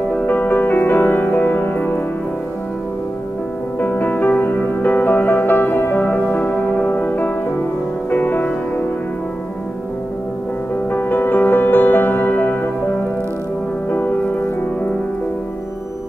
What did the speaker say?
(no speech)